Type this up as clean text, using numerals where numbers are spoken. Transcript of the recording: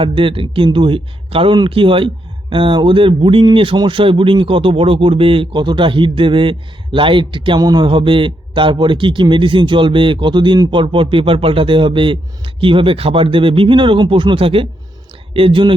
কিন্তু কারণ কি হয়, ওদের ব্রুডিং নিয়ে সমস্যা হয়। ব্রুডিং কত বড় করবে, কতটা হিট দেবে, লাইট কেমন হবে, তারপরে কি কি মেডিসিন চলবে, কতদিন পর পর পেপার পাল্টাতে হবে, কীভাবে খাবার দেবে, বিভিন্ন রকম প্রশ্ন থাকে। এর জন্য।